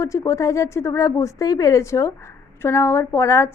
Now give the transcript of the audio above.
করছি, কোথায় যাচ্ছি তোমরা বুঝতেই পেরেছো। সোনা বাবার পড়া।